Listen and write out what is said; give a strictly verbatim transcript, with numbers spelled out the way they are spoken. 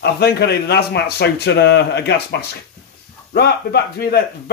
I think I need an hazmat suit and a, a gas mask. Right, be back to you then.